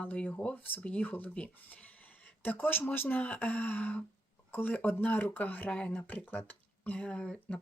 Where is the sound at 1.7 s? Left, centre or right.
Left.